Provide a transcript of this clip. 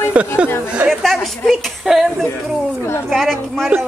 Eu estava explicando pro cara que mora.